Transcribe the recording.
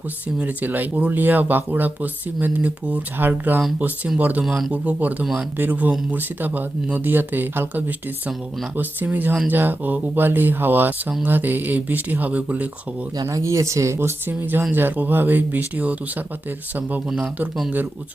পশ্চিমের জেলায়। পুরুলিয়া, বাঁকুড়া, পশ্চিম মেদিনীপুর, ঝাড়গ্রাম, পশ্চিম বর্ধমান, পূর্ব বর্ধমান, বীরভূম, মুর্শিদাবাদ, নদিয়াতে হালকা বৃষ্টির সম্ভাবনা। পশ্চিমী ঝঞ্ঝা ও পূবালি হাওয়ার সংঘাতে এই বৃষ্টি হবে বলে খবর। জানা গিয়েছে, পশ্চিমী ঝঞ্ঝার প্রভাবে বৃষ্টি ও তুষারপাতের সম্ভাবনা উত্তরবঙ্গের উঁচু।